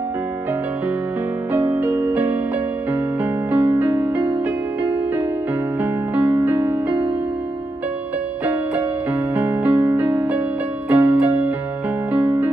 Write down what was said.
(no speech)